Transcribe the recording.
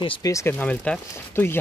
Space कितना मिलता है। तो।